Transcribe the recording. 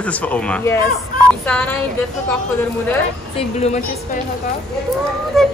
Dit is voor oma. Yes. Isana heeft dit gekocht voor haar moeder. Ze heeft bloemetjes voor je gekocht.